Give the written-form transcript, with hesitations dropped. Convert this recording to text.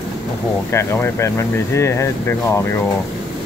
โอ้โห แกะก็ไม่เป็นมันมีที่ให้ดึงออกอยู่